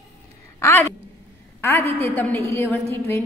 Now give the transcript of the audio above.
આ રીતે તમને 11થી 20.